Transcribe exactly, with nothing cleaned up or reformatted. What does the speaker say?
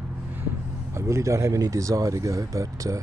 I really don't have any desire to go, but uh,